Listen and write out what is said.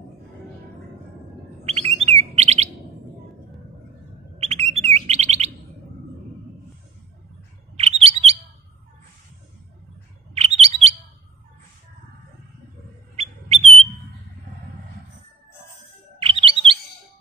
(no speech)